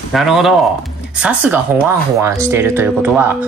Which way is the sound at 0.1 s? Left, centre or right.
Centre.